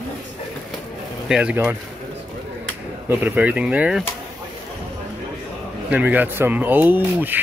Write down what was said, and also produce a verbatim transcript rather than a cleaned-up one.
Hey, how's it going? A little bit of everything there. Then we got some, oh,